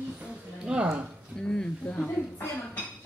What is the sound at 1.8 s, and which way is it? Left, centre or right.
Speech, left.